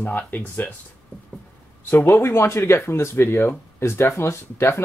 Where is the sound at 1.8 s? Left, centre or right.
Left.